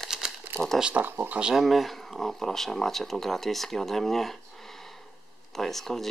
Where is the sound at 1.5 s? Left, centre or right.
Centre.